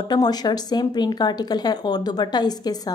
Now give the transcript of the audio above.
Bottom और shirt same print का article है और दुपट्टा इसके साथ।